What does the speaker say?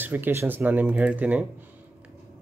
Specifications ನಾನು ನಿಮ್ಗೆ ಹೇಳ್ತೀನಿ.